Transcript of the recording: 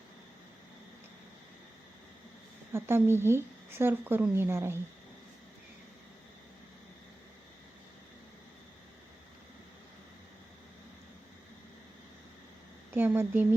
आता मी हे सर्व करून घेणार आहे. त्यामध्ये मी.